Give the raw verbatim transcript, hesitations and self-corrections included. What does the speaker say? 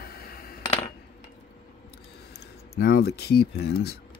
Now the key pins.